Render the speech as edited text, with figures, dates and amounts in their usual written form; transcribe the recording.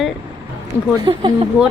Vote.